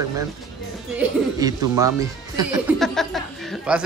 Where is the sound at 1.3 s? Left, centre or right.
Centre.